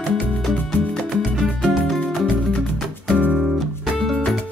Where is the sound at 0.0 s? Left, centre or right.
Centre.